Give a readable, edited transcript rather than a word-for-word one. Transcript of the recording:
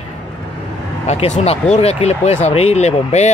Aquí es una purga, aquí le puedes abrir, le bombea.